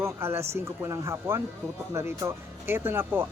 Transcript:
Alas 5 po ng hapon, tutok na rito. Ito na po.